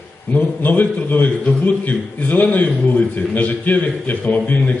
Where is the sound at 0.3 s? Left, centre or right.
Left.